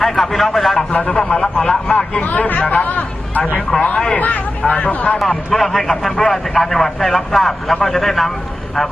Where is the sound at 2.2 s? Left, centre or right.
Left.